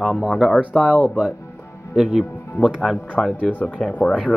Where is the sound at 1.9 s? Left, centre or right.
Centre.